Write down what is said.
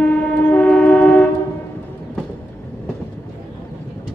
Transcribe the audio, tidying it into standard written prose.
(no speech)